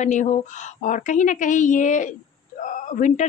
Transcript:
बने हो। और कहीं ना कहीं ये विंटर।